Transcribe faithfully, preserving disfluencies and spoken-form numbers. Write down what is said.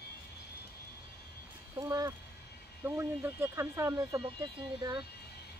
정말 농부님들께 감사하면서 먹겠습니다.